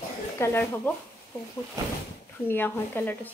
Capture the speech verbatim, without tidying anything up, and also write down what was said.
Colour হ'ব, বহুত ধুনীয়া হয় কালাৰটো।